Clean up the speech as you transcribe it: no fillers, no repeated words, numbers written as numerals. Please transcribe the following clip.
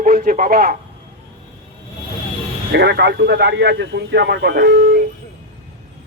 বলছে, বাবা এখানে কালটুদা দাঁড়িয়ে আছে, শুনছে আমার কথা।